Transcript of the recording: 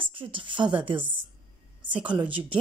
Let's treat further this psychology.